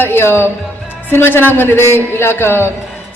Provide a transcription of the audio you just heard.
Cinema ಚೆನ್ನಾಗಿ ಬಂದಿದೆ, ಇಲ್ಲ.